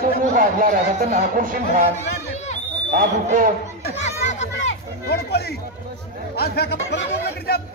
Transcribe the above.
मुंह हाथ ला रहा था, तो कुर्सी था आप उसको।